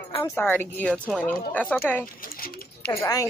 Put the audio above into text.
I'm sorry to give you a 20. That's okay. Because I ain't.